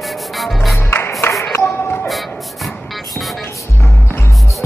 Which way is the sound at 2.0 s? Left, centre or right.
Centre.